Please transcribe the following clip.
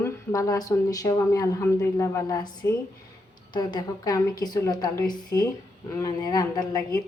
ভালা আছইন নি সব? আমি আলহামদুলিল্লাহ ভালা আছি। তো দেখউক্কা, আমি কিছু লতা লইছি, মানে রান্দার লাগি।